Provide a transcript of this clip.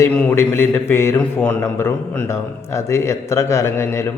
ഈ മൂടിമേൽ ഇതിന്റെ പേരും ഫോൺ നമ്പറും ഉണ്ടാവും. അത് എത്ര കാലം കഴിഞ്ഞാലും.